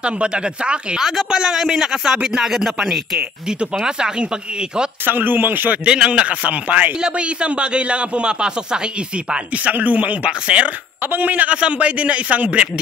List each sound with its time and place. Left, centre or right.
0.0 s speech: right
0.9 s speech: centre
3.8 s speech: centre
5.0 s speech: right
5.9 s a man's voice: right
7.0 s speech: right
11.0 s speech: right
11.5 s a man's voice: right